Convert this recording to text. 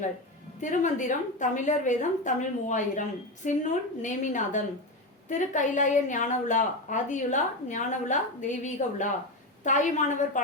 திருமந்திரம், தமிழர் வேதம், தமிழ் 3000. சின்னூல் நேமிநாதம். திருக்கைலாய ஞான உலா, ஆதியுலா, ஞான உலா, தெய்வீக உலா. தாயுமானவர்.